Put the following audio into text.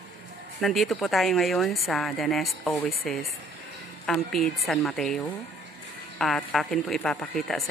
Nandito po tayo ngayon sa The Nest Oasis, Ampid, San Mateo. At akin po ipapakita sa